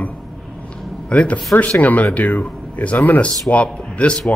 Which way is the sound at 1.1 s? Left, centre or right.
Left.